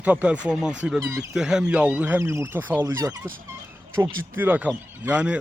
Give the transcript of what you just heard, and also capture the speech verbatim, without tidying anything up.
Performansıyla birlikte hem yavru hem yumurta sağlayacaktır. Çok ciddi rakam. Yani.